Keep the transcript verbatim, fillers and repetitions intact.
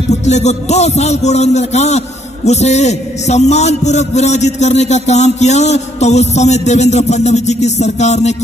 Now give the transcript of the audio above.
पुतले को दो साल गोडाउन में रखा, उसे सम्मानपूर्वक विराजित करने का काम किया, तो उस समय देवेंद्र फडणवीस जी की सरकार ने।